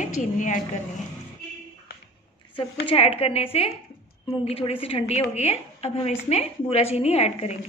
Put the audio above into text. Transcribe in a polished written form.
चीनी ऐड करनी है। सब कुछ ऐड करने से मूंगी थोड़ी सी ठंडी हो गई है। अब हम इसमें बूरा चीनी ऐड करेंगे।